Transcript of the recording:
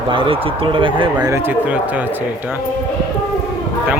বাইরের চিত্রটা দেখায়, বাইরের চিত্র হচ্ছে এটা।